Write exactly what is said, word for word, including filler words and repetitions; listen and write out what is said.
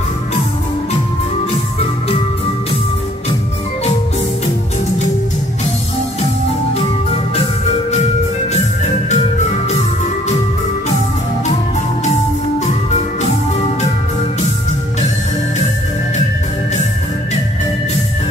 (no speech)